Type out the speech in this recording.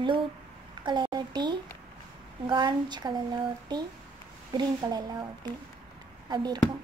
Blue colour tea, இங்கே orange கலரில் ஒரு டீ, க்ரீன் கலரில் ஒரு டீ அப்படி இருக்கும்.